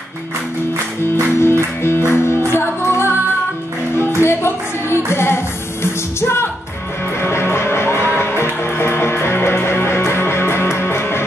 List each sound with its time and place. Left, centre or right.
1.4 s music: left